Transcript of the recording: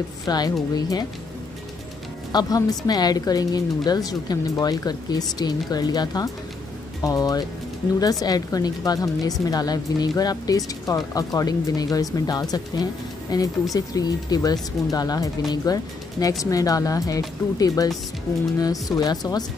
Fry हो गई है। अब हम इसमें ऐड करेंगे नूडल्स, जो कि हमने बॉईल करके स्टेन कर लिया था। और नूडल्स ऐड करने के बाद हमने इसमें डाला है विनेगर। आप test according vinegar इसमें डाल सकते हैं। मैंने 2 से 3 टेबल स्पून डाला है विनेगर। नेक्स्ट मैंने डाला है 2 table spoon soya sauce.